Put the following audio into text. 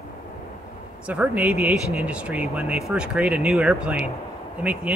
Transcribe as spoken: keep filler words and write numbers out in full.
So I've heard in the aviation industry, when they first create a new airplane, they make the